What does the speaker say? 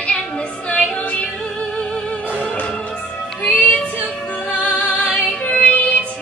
Endless IOUs. Free to fly, free.